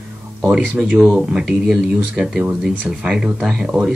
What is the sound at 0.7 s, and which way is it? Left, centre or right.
Speech, centre.